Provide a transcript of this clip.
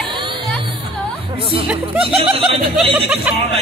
You see, being able to learn to play the guitar by